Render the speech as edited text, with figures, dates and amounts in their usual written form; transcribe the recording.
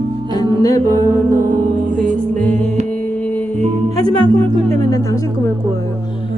And never know his name. 하지만 꿈을 꿀 때면 난 당신 꿈을 꾸어요.